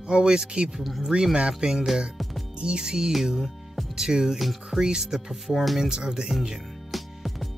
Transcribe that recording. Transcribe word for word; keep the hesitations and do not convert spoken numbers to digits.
Always keep remapping the E C U to increase the performance of the engine.